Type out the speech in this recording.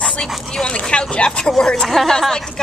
Sleep with you on the couch afterwards. He does like to